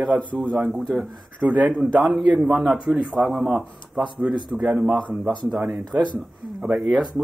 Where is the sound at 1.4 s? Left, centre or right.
Right.